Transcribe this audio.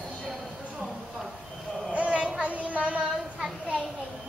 Und dann kommen die Mama und sagt, hey, hey.